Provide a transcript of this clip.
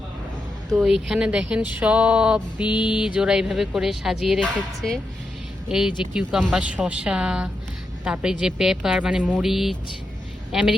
তো এখানে দেখেন সব বীজ ওরা এইভাবে করে সাজিয়ে রেখেছে। এই যে কিউকাম্বার, শসা, তারপরে যে পেপার মানে মরিচ।